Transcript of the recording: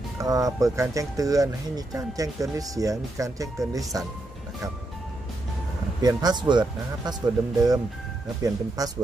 เปิดการแจ้งเตือนให้มีการแจ้งเตือนด้วยเสียง มีการแจ้งเตือนด้วยสั่นนะครับ เปลี่ยน password นะครับ password เดิมๆนะเปลี่ยนเป็น password.